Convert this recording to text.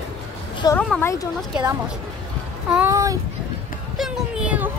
Solo mamá y yo nos quedamos. Ay, tengo miedo.